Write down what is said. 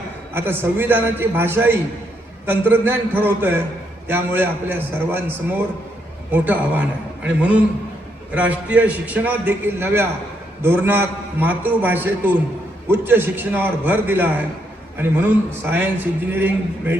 आता संविधानाची भाषाही तंत्रज्ञान ठरवत आहे. त्यामुळे आपल्या सर्वांसमोर मोठं आव्हान आहे आणि म्हणून राष्ट्रीय शिक्षणात देखील नव्या धोरणात मातृभाषेतून उच्च शिक्षणावर भर दिला आहे आणि म्हणून सायन्स, इंजिनिअरिंग,